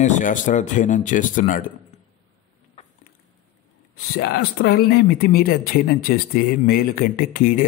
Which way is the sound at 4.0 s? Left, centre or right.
Left.